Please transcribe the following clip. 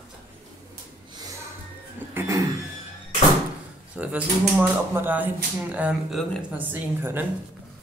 So, wir versuchen mal, ob wir da hinten irgendetwas sehen können.